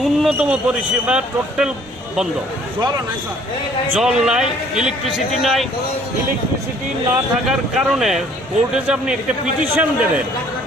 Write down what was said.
ন্যূনতম পরিষেবা টোটাল বন্ধ। জল নাই, ইলেকট্রিসিটি নাই। ইলেকট্রিসিটি না থাকার কারণে কোর্টে যে আপনি একটা পিটিশন দেবেন।